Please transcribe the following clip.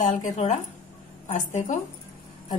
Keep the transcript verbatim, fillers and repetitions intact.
डाल के थोड़ा पास्ते को।